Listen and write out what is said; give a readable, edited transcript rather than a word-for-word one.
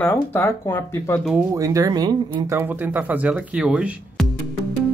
Tá? Com a pipa do Enderman, então vou tentar fazer ela aqui hoje.